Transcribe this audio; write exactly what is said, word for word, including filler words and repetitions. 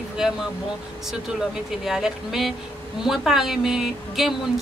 Vreman bon, sitou lò mete li alèt, men mwen pa renmen, gen moun.